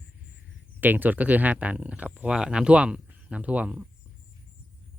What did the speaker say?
เก่งสุดก็คือ 5 ตันนะครับ เพราะว่าน้ำท่วมน้ำท่วม